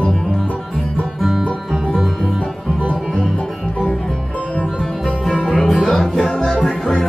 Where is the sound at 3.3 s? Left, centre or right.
Left.